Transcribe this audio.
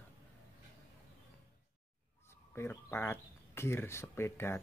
Spare part gear sepeda.